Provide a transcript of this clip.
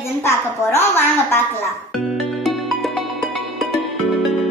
பார்க்க போறோம். வாங்க பார்க்கலாம்.